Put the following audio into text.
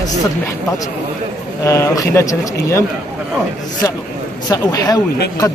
6 المحطات خلال 3 أيام. سأحاول قدر.